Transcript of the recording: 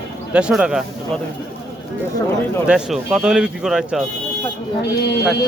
150 টাকা। কত? 150। কত হলে বিক্রি করার ইচ্ছা আছে? 60।